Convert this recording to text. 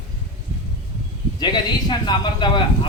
Jagadeesan அமர்ந்தவர்.